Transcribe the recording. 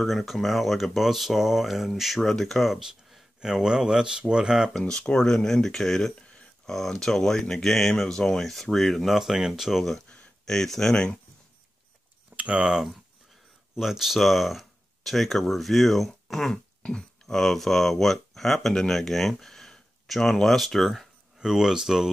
Going to come out like a buzzsaw and shred the Cubs. And well, that's what happened. The score didn't indicate it until late in the game. It was only 3-0 until the eighth inning. Let's take a review of what happened in that game. Jon Lester, who was the